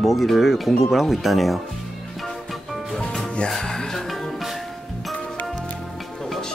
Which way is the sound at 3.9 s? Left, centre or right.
Centre.